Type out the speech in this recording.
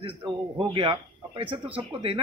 हो गया। अब पैसा तो सबको देना।